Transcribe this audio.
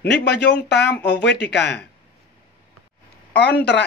នេះបើយោងតាមវេទិកាអន្តរ